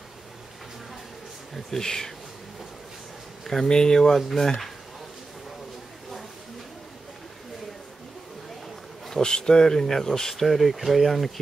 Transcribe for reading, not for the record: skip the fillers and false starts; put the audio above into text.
Jakieś kamienie ładne. Tostery, nie tostery, krajanki.